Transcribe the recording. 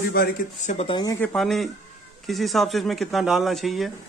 बारीकी से बताएंगे कि पानी किस हिसाब से इसमें कितना डालना चाहिए।